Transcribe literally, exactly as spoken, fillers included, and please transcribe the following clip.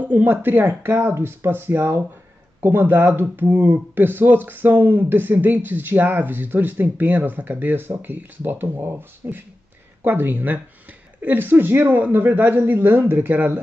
Um matriarcado espacial comandado por pessoas que são descendentes de aves, então eles têm penas na cabeça, ok, eles botam ovos, enfim, quadrinho, né? Eles surgiram, na verdade, a Lilandra, que era